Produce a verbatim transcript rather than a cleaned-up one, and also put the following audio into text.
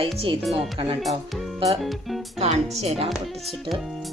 ചെയ്ത് നോക്കണം കേട്ടോ. അപ്പോൾ കാണിച്ചു തരാം പൊട്ടിച്ചിട്ട്.